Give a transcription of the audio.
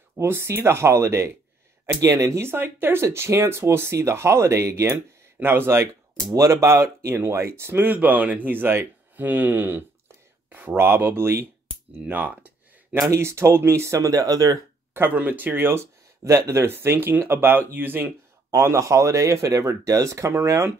we'll see the Holiday again? And he's like, there's a chance we'll see the Holiday again. And I was like, what about in white Smoothbone? And he's like, probably not. Now, he's told me some of the other cover materials that they're thinking about using on the Holiday if it ever does come around.